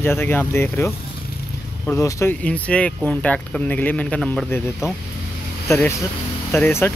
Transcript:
जैसा कि आप देख रहे हो। और दोस्तों इनसे कांटेक्ट करने के लिए मैं इनका नंबर दे देता हूँ, 63।